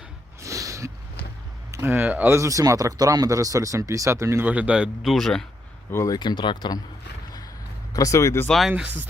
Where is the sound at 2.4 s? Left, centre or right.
Right.